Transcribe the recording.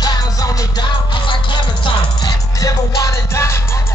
Pounds on me down, I saw Clementine. Devil want it down.